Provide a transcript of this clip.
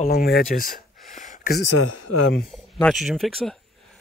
Along the edges, because it's a nitrogen fixer.